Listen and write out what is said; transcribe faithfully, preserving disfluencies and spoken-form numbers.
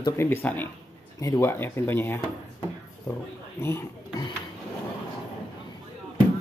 Tutup nih bisa nih. Ini dua ya pintunya ya. Tuh, nih.